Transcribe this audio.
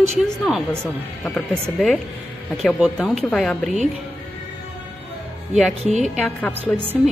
Plantinhas novas, ó. Dá pra perceber? Aqui é o botão que vai abrir. E aqui é a cápsula de semente.